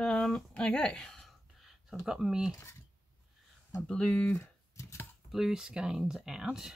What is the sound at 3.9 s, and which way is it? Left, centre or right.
Speech, centre.